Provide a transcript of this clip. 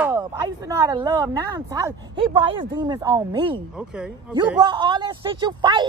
I used to know how to love. Now I'm tired. He brought his demons on me. Okay. You brought all that shit you fighting.